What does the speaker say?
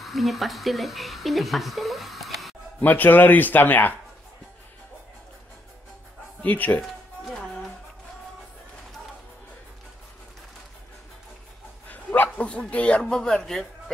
Bine Paștele, bine Paștele. Măcelărista mea. De ce? Da. Pleacă sunt de iarbă verde.